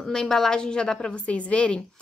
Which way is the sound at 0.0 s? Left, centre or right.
Centre.